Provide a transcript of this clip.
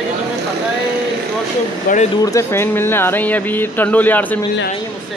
तुम्हें पता है इस वक्त बड़े दूर से फ़ैन मिलने आ रहे हैं, अभी टंडो अल्लाहयार से मिलने आए हैं मुझसे।